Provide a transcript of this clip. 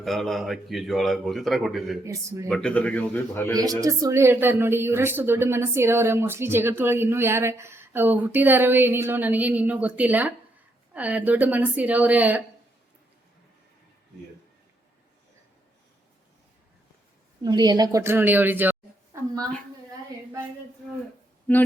ಕಾಳ, ಅಕ್ಕಿ, ಜೋಳ, ಗೋಧಿ ತರ ಕೊಟ್ಟಿದ್ದೀವಿ. ಎಷ್ಟ್ ಸುಳ್ಳು. ಬಟ್ಟೆ ತರಕ್ಕೆ ಹೋದ್ವಿ ಭಾಳ. ಎಷ್ಟು ಸುಳ್ಳು ಹೇಳ್ತಾರೆ ನೋಡಿ. ಇವರಷ್ಟು ದೊಡ್ಡ ಮನಸ್ಸು ಇರೋರು ಮೋಸ್ಟ್ಲಿ ಜಗತ್ತೊಳಗೆ ಇನ್ನೂ ಯಾರ ಹುಟ್ಟಿದಾರವೇ ಏನಿಲ್ಲೋ ನನಗೇನು ಇನ್ನೂ ಗೊತ್ತಿಲ್ಲ. ದೊಡ್ಡ ಮನಸ್ಸು ಇರೋರ ನೋಡಿ, ಎಲ್ಲ ಕೊಟ್ರು ನೋಡಿ ಅವ್ರಿಗೆ. ಅಮ್ಮ, ಹೇಳ್ಬಾರ್ದು. ನೋಡಿ.